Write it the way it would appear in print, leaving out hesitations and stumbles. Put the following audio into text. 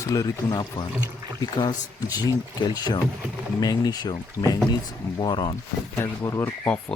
स्लरीतून आपण पिकास zinc, calcium, magnesium, manganese, boron, त्याचबरोबर कॉपर.